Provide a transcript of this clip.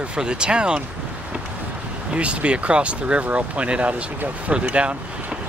For the town used to be across the river. I'll point it out as we go further down.